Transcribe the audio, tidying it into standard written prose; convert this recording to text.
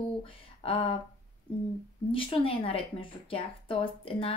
Нищо не е наред между тях. Тоест една